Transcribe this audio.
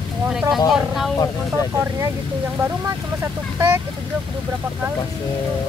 Ngontrol Merekanya tahu. Ngontrol core-nya gitu. Yang baru mah cuma satu tag itu juga kudu berapa kali. Pasti.